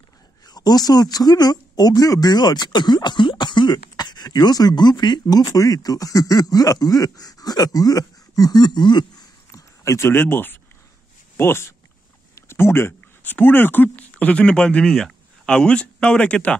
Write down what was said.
O să țină 1000 de ani. Eu sunt Goofy, Gufuitul. Ai înțeles, boss? Boss, spune, spune cât o să ține pandemia. Auzi? La ureche ta.